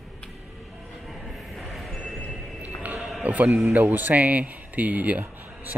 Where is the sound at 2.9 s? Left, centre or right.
Centre.